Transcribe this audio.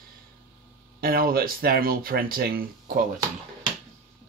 In all of its thermal printing quality.